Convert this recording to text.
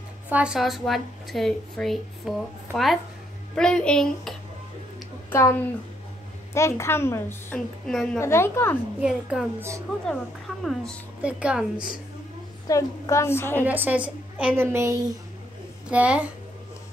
5 stars, 1, 2, 3, 4, 5. Blue ink, gun. They're cameras. And no, not Are they guns? Yeah, they're guns. I thought they were cameras. They're guns. They're guns. And it says enemy there.